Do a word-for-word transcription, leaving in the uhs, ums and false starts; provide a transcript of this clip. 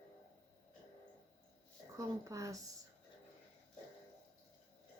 Kompas.